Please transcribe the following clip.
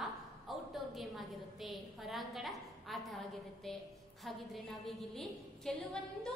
Outdoor game ಆಗಿರುತ್ತೆ, ಹೊರಾಂಗಣ ಆಟ ಆಗಿರುತ್ತೆ. ಹಾಗಿದ್ರೆ ನಾವೀಗಿಲ್ಲಿ ಕೆಲವೊಂದು.